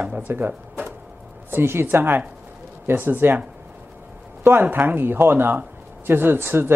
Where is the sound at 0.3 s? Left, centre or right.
Right.